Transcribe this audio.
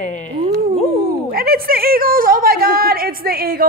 Ooh. And it's the Eagles. Oh my God, it's the Eagles.